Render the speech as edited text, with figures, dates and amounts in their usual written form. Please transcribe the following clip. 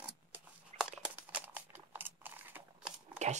이렇게.